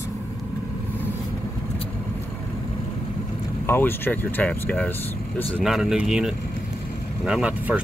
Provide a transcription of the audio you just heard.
Always check your taps, guys. This is not a new unit, and I'm not the first